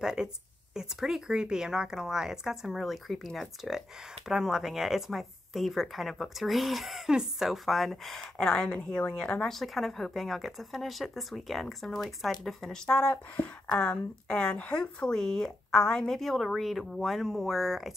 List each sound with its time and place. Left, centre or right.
0.0 s a woman's voice: centre
4.3 s a woman's voice: centre
9.5 s a woman's voice: centre
12.7 s speech: centre
13.1 s a woman's voice: left; by 17.9 s centre